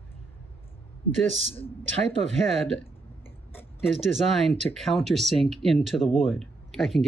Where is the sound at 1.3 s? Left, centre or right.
Left.